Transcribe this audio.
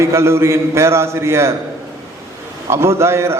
கல்லூரியின் பேராசிரியர் அபுதாயர்.